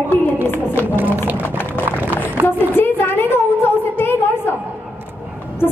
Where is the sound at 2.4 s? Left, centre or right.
Left.